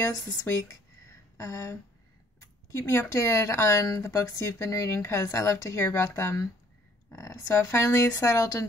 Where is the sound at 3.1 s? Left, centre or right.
Left.